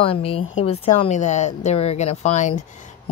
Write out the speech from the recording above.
He was telling me that they were going to find